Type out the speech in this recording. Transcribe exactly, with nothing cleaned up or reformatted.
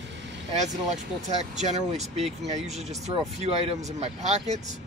As an electrical tech, generally speaking, I usually just throw a few items in my pockets.